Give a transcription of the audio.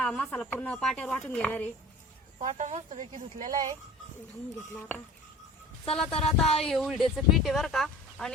मसाला पूर्ण पाट्यावर वाटून घेणार आहे. पाटा मस्तपैकी धुतलेला आहे. धुवून घेतला आता. चला तर आता हे हुरड्याचं पीठ आहे बरं का. आणि.